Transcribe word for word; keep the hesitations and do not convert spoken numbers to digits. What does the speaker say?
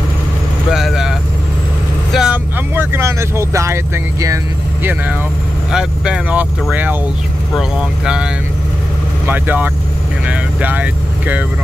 But, uh, so I'm, I'm working on this whole diet thing again. You know, I've been off the rails for a long time. My doc, you know, died COVID.